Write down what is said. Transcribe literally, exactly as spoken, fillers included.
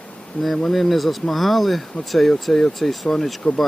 Не, вони не засмагали, оцей, оцей, оцей сонечко.